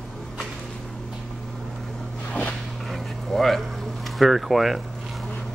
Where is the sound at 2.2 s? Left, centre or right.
Left.